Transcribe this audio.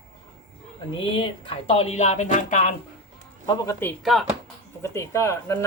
อันนี้ขายต่อลีลาเป็นทางการ เพราะปกติก็ นาน